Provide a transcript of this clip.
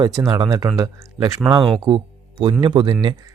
വെച്ച് നടന്നിട്ടുണ്ട്. ലക്ഷ്മണ നോക്കൂ, പൊന്നു പൊതിഞ്ഞ്.